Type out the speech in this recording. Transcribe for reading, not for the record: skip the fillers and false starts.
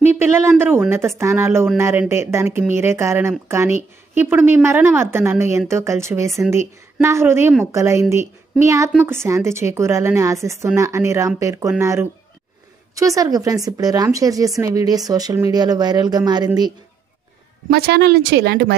మీ పిల్లలందరూ ఉన్నత స్థానాల్లో ఉన్నారంటే దానికి మీరే కారణం. కానీ ఇప్పుడు మీ మరణ వార్త నన్ను ఎంతో కలిచివేసింది. నా హృదయం ముక్కలైంది. మీ ఆత్మకు శాంతి చేకూరాలని ఆశిస్తున్నా అని రామ్ పేర్కొన్నారు. చూసారుగా ఫ్రెండ్స్, ఇప్పుడు రామ్ షేర్ చేసిన వీడియో సోషల్ మీడియాలో వైరల్గా మారింది. మా ఛానల్ నుంచి ఇలాంటి